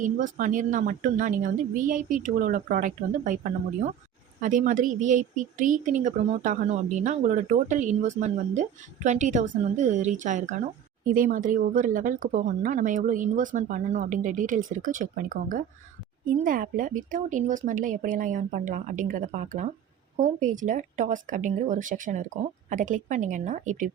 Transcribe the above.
Invest பண்ணியிருந்தால் மட்டும்தான் நீங்கள் வந்து VIP 2வில் உள்ள ப்ராடக்ட் வந்து பை பண்ண முடியும். அதே மாதிரி VIP 3க்கு நீங்கள் ப்ரொமோட் ஆகணும் அப்படின்னா உங்களோட டோட்டல் இன்வெஸ்ட்மெண்ட் வந்து 20,000 வந்து ரீச் ஆகிருக்கணும். இதே மாதிரி ஒவ்வொரு லெவலுக்கு போகணும்னா நம்ம எவ்வளோ இன்வெஸ்ட்மெண்ட் பண்ணணும் அப்படிங்கிற டீட்டெயில்ஸ் இருக்குது, செக் பண்ணிக்கோங்க. இந்த ஆப்பில் வித்தவுட் இன்வெஸ்ட்மெண்ட்டில் எப்படியெல்லாம் ஏர்ன் பண்ணலாம் அப்படிங்கிறத பார்க்கலாம். ஹோம் பேஜில் டாஸ்க் அப்படிங்கிற ஒரு செக்ஷன் இருக்கும். அதை கிளிக் பண்ணிங்கன்னா இப்படி.